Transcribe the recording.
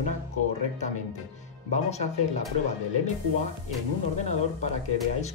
Correctamente. Vamos a hacer la prueba del MQA en un ordenador para que veáis.